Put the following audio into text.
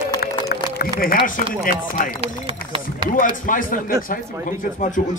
Die Beherrscherin der Zeit. Du als Meisterin der Zeit, du kommst jetzt mal zu uns.